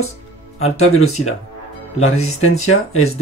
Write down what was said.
Alta velocidad. La resistencia es